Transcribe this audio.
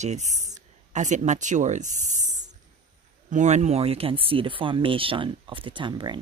As it matures, more and more you can see the formation of the tamarind.